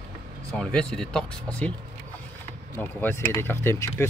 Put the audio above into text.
Ils sont enlevés, c'est des Torx faciles. Donc on va essayer d'écarter un petit peu.